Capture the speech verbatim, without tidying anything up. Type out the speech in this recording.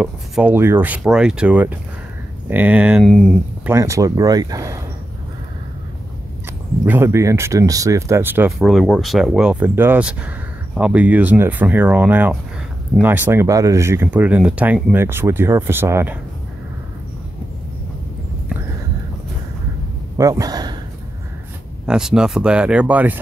foliar spray to it, and plants look great. Really be interesting to see if that stuff really works that well. If it does, I'll be using it from here on out. The nice thing about it is you can put it in the tank mix with your herbicide. Well, that's enough of that. Everybody,